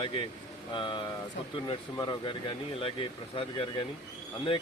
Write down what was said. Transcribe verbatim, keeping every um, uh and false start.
అలాగే ఆ, కొత్తూరు నరసింహారావు గారు కానీ, అలాగే ప్రసాద్ గారు కానీ, అన్నయ్య.